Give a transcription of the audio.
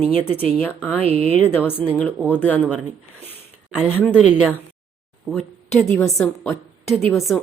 നിയ്യത്ത് ചെയ്യുക, ആ 7 ദിവസം നിങ്ങൾ ഓതുക എന്ന് പറഞ്ഞു. അൽഹംദുലില്ലാ, ഒറ്റ ദിവസം.